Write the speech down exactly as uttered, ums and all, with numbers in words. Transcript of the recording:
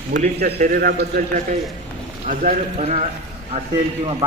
मुलींच्या शरीराबद्दलच्या काही आजारपणा असेल किंवा.